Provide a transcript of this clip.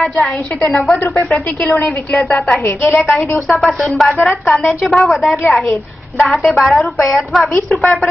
भाज्या 80 ते 90 रुपये प्रति किलोने विकल्या जात आहेत. गेल्या काही दिवसापासून बाजारात कांद्याचे भाव वधारले आहेत. 10 ते 12 रुपये अथवा 20 रुपयापर्यंत.